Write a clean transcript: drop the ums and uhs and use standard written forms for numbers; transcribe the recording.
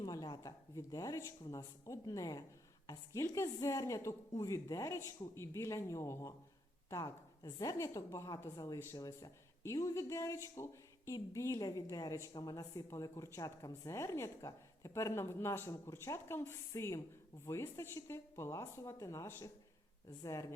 Малята, відеречко в нас одне. А скільки зерняток у відеречку і біля нього? Так, зерняток багато залишилося і у відеречку, і біля відеречка ми насипали курчаткам зернятка. Тепер нам, нашим курчаткам всім вистачити поласувати наших зерняток.